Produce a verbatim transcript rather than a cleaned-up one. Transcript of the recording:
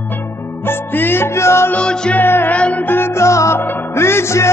Stidda lucente che.